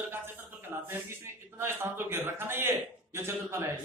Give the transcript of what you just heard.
का क्षेत्रफल कहलाते हैं। इसमें इतना स्थान तो घेर रखा नहीं है, ये क्षेत्रफल है।